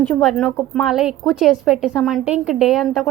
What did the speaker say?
కొంచెం వరినూక ఉప్మా అలా ఎక్కువ చేసి పెట్టేసామంటే ఇంక డే అంతా కూడా.